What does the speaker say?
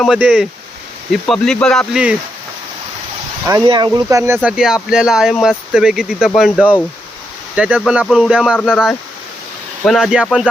मध्ये ही पब्लिक बघा आपली. आणि आंघोळ करण्यासाठी आपल्याला आहे मस्तपैकी तिथं पण ढव, त्याच्यात पण आपण उड्या मारणार आहे. पण आधी आपण.